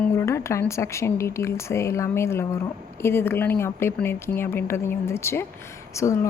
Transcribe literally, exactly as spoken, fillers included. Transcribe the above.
உங்களோட transaction details எல்லாமே இதில் வரும். எது எதுக்கெல்லாம் நீங்கள் அப்ளை பண்ணியிருக்கீங்க அப்படின்றது இங்கே வந்துருச்சு. ஸோ.